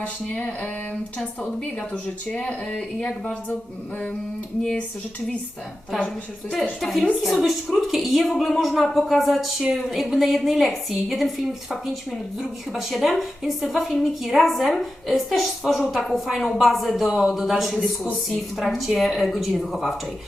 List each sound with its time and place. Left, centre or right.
0.0 s speech: left
1.9 s speech: left
7.3 s a woman's voice: centre